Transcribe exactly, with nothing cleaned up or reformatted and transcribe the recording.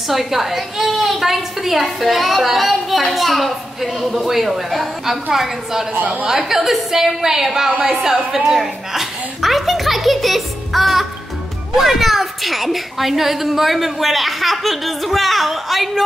So gutted. Thanks for the effort, but thanks a lot for putting all the oil in it. I'm crying inside as well. I feel the same way about myself for doing that. I think I give this a one out of ten. I know the moment when it happened as well. I know.